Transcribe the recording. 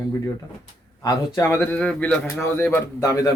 ভিডিওটা। আর হচ্ছে আমাদের বিলাল ফ্যাশন হাউসে এবার দামি দামি।